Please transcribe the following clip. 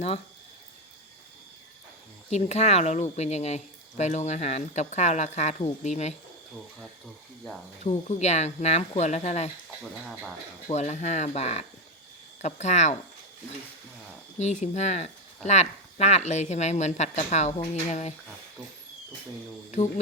เนาะ กินข้าวแล้วลูกเป็นยังไง ไปโรงอาหารกับข้าวราคาถูกดีไหม ถูกครับถูกทุกอย่างเลย ถูกทุกอย่างน้ำขวดละเท่าไหร่ ขวดละ5 บาทครับ ขวดละ5 บาท กับข้าว 25 25ราดราดเลยใช่ไหมเหมือนผัดกะเพราพวกนี้ใช่ไหม ครับทุกเมนู ทุก